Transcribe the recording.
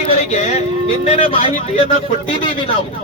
ನಿನ್ನೆನೆ ಮಾಹಿತಿಯನ್ನ ಕೊಟ್ಟಿದ್ದೀವಿ ನಾವು.